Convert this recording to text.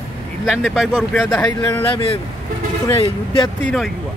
ඉල්ලන්න එපා කිව්වා, රුපියල් 10 ඉල්ලනලා මේ උතුරේ යුද්ධයක් තියෙනවා කිව්වා.